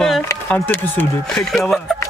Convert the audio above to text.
Antep usulü, peklava.